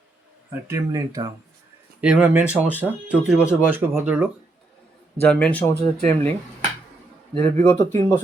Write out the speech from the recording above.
আর trembling tongue, এই হলো main সমস্যা। 34 বছর বয়স্ক ভদ্রলোক, যার মেন সমস্যা হচ্ছে ট্রেমলিং, যেটা বিগত 3 বছর।